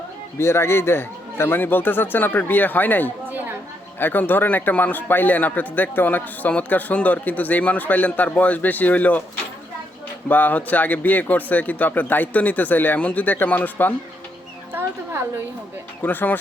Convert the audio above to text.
বিয়ের আগেই দেয়, তার মানে বলতে চাচ্ছেন আপনার বিয়ে হয় নাই? জি না। এখন ধরেন একটা মানুষ পাইলেন, আপনি তো দেখতে অনেক চমৎকার সুন্দর, কিন্তু যেই মানুষ পাইলেন তার বয়স বেশি হইলো বা হচ্ছে আগে বিয়ে করছে, কিন্তু আপনার দায়িত্ব নিতে চাইলে এমন যদি একটা মানুষ পান, তাহলে তো ভালোই হবে। কোনো সমস্যা?